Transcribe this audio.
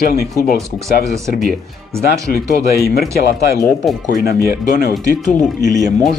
Čelnik Fudbalskog saveza Srbije. Znači li to da je i Mrkela taj lopov koji nam je doneo titulu ili je možda